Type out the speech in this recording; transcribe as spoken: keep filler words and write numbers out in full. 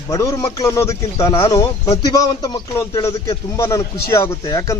ಬಡವ್ರ ಮಕ್ಕಳು ಅನ್ನೋದಕ್ಕಿಂತ ನಾನು ಪ್ರತಿಭಾವಂತ ಮಕ್ಕಳು ಅಂತ ಹೇಳೋದಕ್ಕೆ ತುಂಬಾ ನನಗೆ ಖುಷಿ ಆಗುತ್ತೆ. ಯಾಕಂದ್ರೆ.